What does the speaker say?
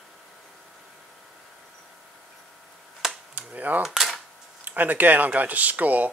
There we are. And again, I'm going to score.